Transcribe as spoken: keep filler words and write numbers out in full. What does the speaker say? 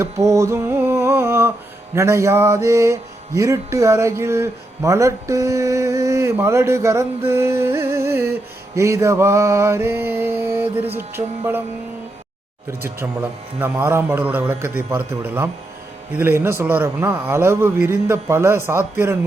எப்போதும் நினையாதே இருட்டு அருகில் மலட்டு மலடு கறந்து எய்தவாறே. திருச்சிற்றம்பலம். திருச்சிற்றம்பலம். இந்த ஆறாம் பாடலோட விளக்கத்தை பார்த்து விடலாம். இதில் என்ன சொல்றாரு அப்படின்னா, அளவு விரிந்த பல சாத்திர.